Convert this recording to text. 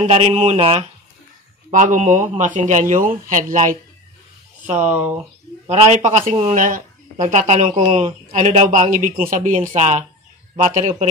Rin muna bago mo masindihan yung headlight. So, marami pa kasing nagtatanong kung ano daw ba ang ibig kong sabihin sa battery operated.